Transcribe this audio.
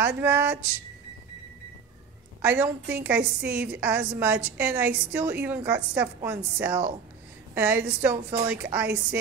AdMatch, I don't think I saved as much, and I still even got stuff on sale. And I just don't feel like I